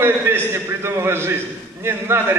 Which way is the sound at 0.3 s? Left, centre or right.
Right.